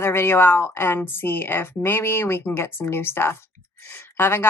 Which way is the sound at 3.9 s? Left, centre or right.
Left.